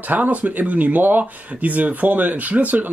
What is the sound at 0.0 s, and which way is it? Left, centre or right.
Speech, right.